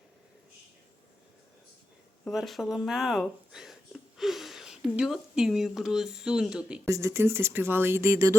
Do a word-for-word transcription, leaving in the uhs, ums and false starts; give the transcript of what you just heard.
Варфоломео. Дьо ти мій красун такий. З дитинства співала «Йди, йди.